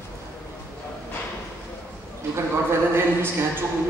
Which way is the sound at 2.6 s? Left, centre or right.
Right.